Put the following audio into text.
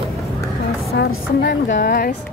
Pasar Senen guys.